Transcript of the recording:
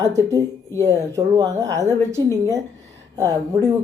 பார்த்துட்டு சொல்லுவாங்க. அதை வச்சு நீங்கள் முடிவு.